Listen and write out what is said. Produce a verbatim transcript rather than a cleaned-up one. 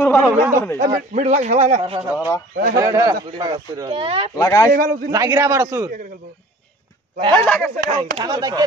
Middle লাগ হেলা না। লাগাই। জাগিরা আবার সুর।